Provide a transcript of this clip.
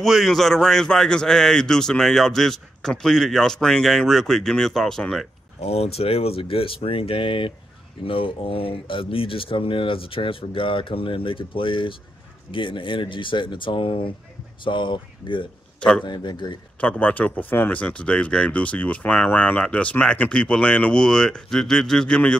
Williams of the Raines Vikings. Hey, Ducey, man, y'all just completed y'all spring game real quick. Give me your thoughts on that. Today was a good spring game. You know, as me just coming in as a transfer guy, coming in, making plays, getting the energy, setting the tone. It's all good. Everything been great. Talk about your performance in today's game, Ducey. You was flying around out there smacking people in the wood. Just give me your